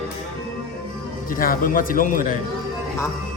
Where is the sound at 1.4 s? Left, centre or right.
Left.